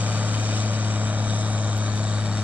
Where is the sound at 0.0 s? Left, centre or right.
Right.